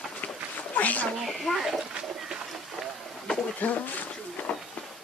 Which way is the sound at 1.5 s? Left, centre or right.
Centre.